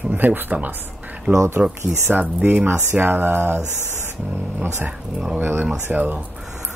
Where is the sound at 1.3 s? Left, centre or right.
Right.